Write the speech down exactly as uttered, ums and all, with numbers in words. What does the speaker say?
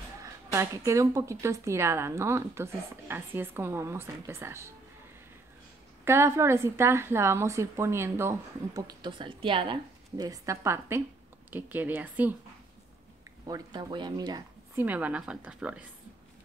Para que quede un poquito estirada, ¿no? Entonces así es como vamos a empezar. Cada florecita la vamos a ir poniendo un poquito salteada de esta parte, que quede así. Ahorita voy a mirar si me van a faltar flores.